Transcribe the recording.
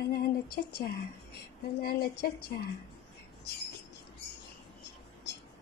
Banana cha-cha. Banana cha-cha.